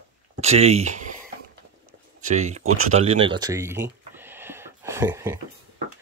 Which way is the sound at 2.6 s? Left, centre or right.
Right.